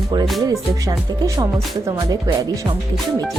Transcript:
করে দিলে রিসেপশন থেকে সমস্ত তোমাদের কোয়ারি সব কিছু মিটিয়ে।